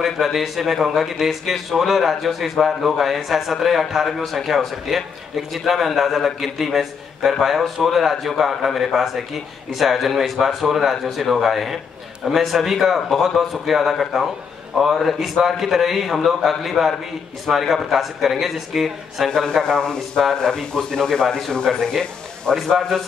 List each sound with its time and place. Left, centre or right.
0.0 s a man's voice: centre
19.3 s speech: centre